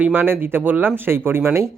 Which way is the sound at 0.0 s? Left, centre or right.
Right.